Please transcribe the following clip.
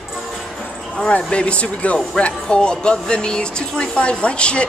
All right, baby, so we go. Rat pole above the knees, 225, light shit.